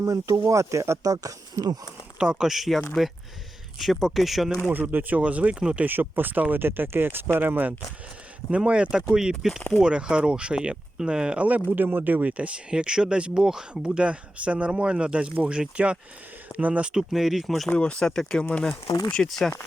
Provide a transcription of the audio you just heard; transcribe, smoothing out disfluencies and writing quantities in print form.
Експериментувати, а так, ну, також якби ще поки що не можу до цього звикнути, щоб поставити такий експеримент. Немає такої підпори хорошої, але будемо дивитись. Якщо дасть Бог, буде все нормально, дасть Бог життя, на наступний рік, можливо, все-таки в мене вийде.